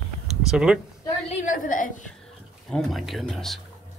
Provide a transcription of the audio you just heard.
Let's have a look. Don't lean over the edge. Oh my goodness.